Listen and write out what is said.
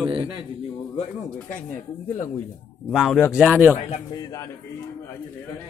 Cái này thì nhiều gãy một cái cành này cũng rất là nguy hiểm. Vào được ra được. Ra được cái ấy như thế.